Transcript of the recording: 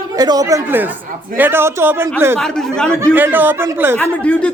এটা open place, এটা হচ্ছে ওপেন প্লেস, এটা ওপেন প্লেস। আমি ডিউটি।